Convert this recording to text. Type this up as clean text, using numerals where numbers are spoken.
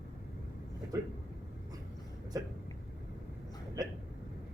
둘, 셋, 넷.